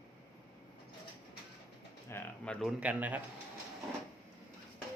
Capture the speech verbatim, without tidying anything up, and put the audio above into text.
อ่ามาลุ้นกันนะครับ